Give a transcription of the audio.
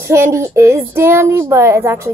Candy is dandy, but it's actually